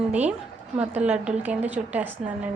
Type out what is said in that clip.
మొత్తం లడ్డూల కింద చుట్టేస్తున్నానండి.